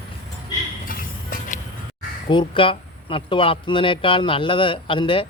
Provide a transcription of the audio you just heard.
കൂർക്ക നട്ടു വളർത്തുന്നതിനേക്കാൾ നല്ലത് അതിന്റെ